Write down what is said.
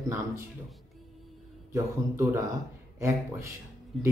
নাম ছিল, যখন তোরা এক পয়সা।